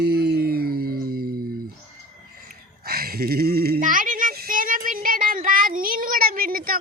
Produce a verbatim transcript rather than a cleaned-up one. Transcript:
Daddy, నాకు తేనె పిండడం రాదు, నేను కూడా పిండుతా.